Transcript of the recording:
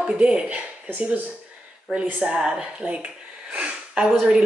He did, because he was really sad. Like, I was already